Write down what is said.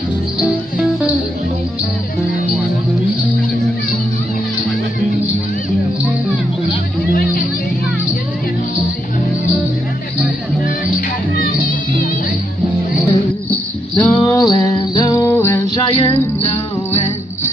Noël, Noël, joyeux Noël.